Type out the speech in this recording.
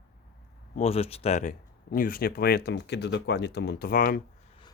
Może 4. Już nie pamiętam, kiedy dokładnie to montowałem.